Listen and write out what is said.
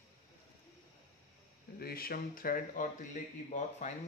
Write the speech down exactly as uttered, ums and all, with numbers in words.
रेशम थ्रेड और तिल्ले की बहुत फाइन।